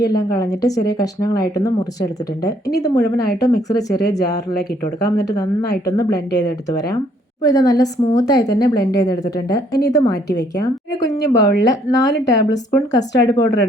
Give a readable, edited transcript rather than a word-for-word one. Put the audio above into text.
എല്ലാം കളഞ്ഞിട്ട് ചെറിയ കഷ്ണങ്ങളായിട്ടൊന്ന് മുറിച്ചെടുത്തിട്ടുണ്ട്. ഇനി ഇത് മുഴുവനായിട്ടും മിക്സർ ചെറിയ ജാറിലേക്ക് ഇട്ട് കൊടുക്കാം. എന്നിട്ട് നന്നായിട്ടൊന്ന് ബ്ലെൻഡ് ചെയ്തെടുത്ത് വരാം. ഇപ്പോൾ ഇത് നല്ല സ്മൂത്തായി തന്നെ ബ്ലെൻഡ് ചെയ്തെടുത്തിട്ടുണ്ട്. ഇനി ഇത് മാറ്റി വെക്കാം. ഒരു കുഞ്ഞു ബൗളിൽ 4 table spoon custard powder.